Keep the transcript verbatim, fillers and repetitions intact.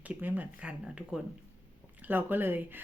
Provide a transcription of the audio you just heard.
คิดไม่เหมือนกันนะทุกคน เราก็เลย